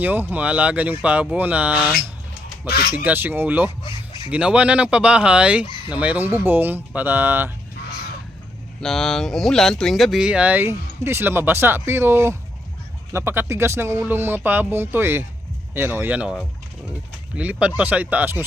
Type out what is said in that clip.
Nyo, mga alaga yung pabo na matitigas yung ulo. Ginawa na ng pabahay na mayroong bubong para nang umulan tuwing gabi ay hindi sila mabasa, pero napakatigas ng ulong mga pabong to eh. Ayan o, ayan o. Lilipad pa sa itaas kung